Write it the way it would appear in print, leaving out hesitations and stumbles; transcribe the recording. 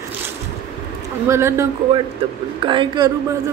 मला नको वाटतं, पण काय करू, माझं.